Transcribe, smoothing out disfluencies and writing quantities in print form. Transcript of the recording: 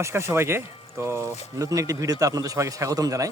নমস্কার সবাইকে। তো নতুন একটি ভিডিওতে আপনাদের সবাইকে স্বাগতম জানাই।